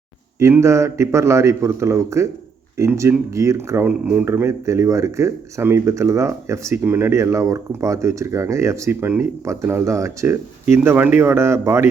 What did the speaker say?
இந்த tipper lorry பொறுத்தளவுக்கு engine, கீர், ground மூன்றுமே தெளிவாக இருக்குது. சமீபத்தில் தான் எஃப்சிக்கு முன்னாடி எல்லா ஒர்க்கும் பார்த்து வச்சுருக்காங்க. எஃப்சி பண்ணி 10 நாள் தான் ஆச்சு. இந்த வண்டியோட பாடி.